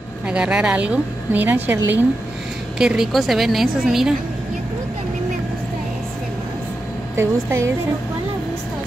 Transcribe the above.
Agarrar algo. Mira, Sherlyn, qué rico se ven esos, mira. Yo creo que a mí me gusta este más. ¿Te gusta ese? Pero ¿cuál le gusta?